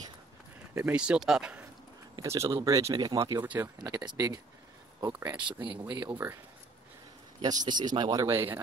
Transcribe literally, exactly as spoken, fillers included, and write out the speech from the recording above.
It may silt up because there's a little bridge maybe I can walk you over to. And look at this big oak branch leaning way over. Yes, this is my waterway, and